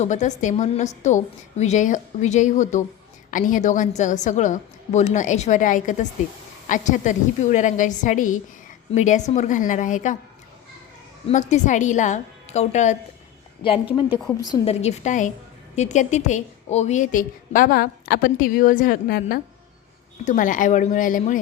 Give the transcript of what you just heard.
सोबत असते, म्हणूनच तो विजयी होतो. आणि हे दोघांचं सगळं बोलणं ऐश्वर्या ऐकत असते. अच्छा, तर ही पिवळ्या रंगाची साडी मीडियासमोर घालणार आहे का? मग ती साडीला कवटाळत जानकी म्हणते, खूप सुंदर गिफ्ट आहे. तितक्यात तिथे ओवी येते. बाबा, आपण टीव्हीवर झळकणार ना तुम्हाला अवॉर्ड मिळाल्यामुळे?